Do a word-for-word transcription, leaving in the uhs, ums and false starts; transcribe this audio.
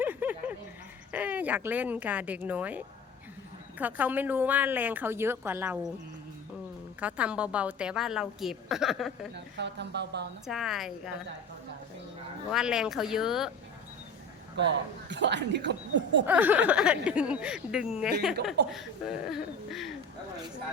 เอ้ยอยากเล่นค่ะเด็กน้อยเขาเขาไม่รู้ว่าแรงเขาเยอะกว่าเรา อืม อืมเขาทำเบาๆ แต่ว่าเราเก็บ เขาทำเบาๆเนอะ ใช่ค่ะ เข้าใจเข้าใจ เพราะว่าแรงเขาเยอะ ก็ก็อันนี้ก็บู ดึงดึงไง ดึงก็โป๊ะ